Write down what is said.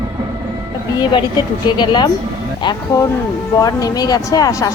বিয়ে বাড়িতে ঢুকে গেলাম। এখন বর নেমে গেছে আর।